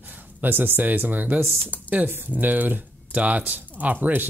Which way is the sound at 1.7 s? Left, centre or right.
Left.